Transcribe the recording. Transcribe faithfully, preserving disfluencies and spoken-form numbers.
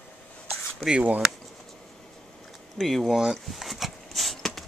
What do you want? What do you want?